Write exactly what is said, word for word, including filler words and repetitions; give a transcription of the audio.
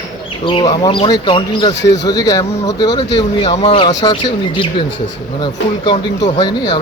তো আমার মনে হয় কাউন্টিংটা শেষ হয়েছে কি, এমন হতে পারে যে উনি, আমার আশা আছে উনি জিতবেন শেষে, মানে ফুল কাউন্টিং তো হয়নি আর।